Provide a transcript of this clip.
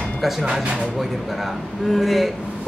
昔の味も覚えてるから。で。